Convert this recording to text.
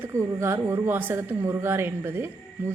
உருகார் ஒரு வாசகத்துக்கு முருகார் என்பது.